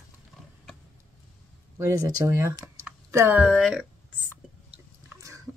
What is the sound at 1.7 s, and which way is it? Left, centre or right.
Speech, right.